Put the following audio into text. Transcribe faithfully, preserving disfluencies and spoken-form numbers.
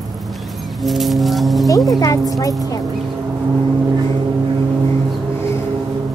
I think that that's like him.